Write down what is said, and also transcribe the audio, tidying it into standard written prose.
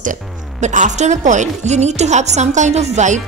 But after a point, you need to have some kind of vibe.